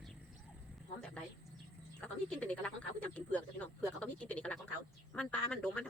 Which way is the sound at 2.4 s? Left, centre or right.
Left.